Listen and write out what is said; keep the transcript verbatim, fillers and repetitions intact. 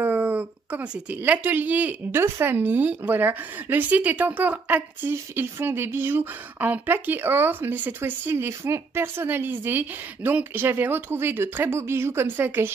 Comment c'était? L'atelier de famille, voilà. Le site est encore actif. Ils font des bijoux en plaqué or, mais cette fois-ci, ils les font personnalisés. Donc, j'avais retrouvé de très beaux bijoux comme ça cachés.